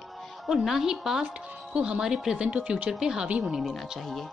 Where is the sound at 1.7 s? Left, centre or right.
Centre.